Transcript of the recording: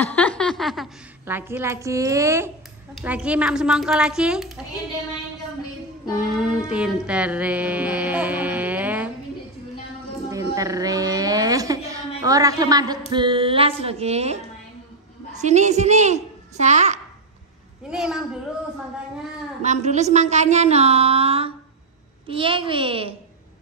Lagi, lagi. Lagi mam semangka lagi. Pinter. Pinter. Ora gelem mandek blas lho ki. Sini, sini. Sak. Ini mam dulu semangkanya. Mam dulu semangkanya no. Piye kuwi?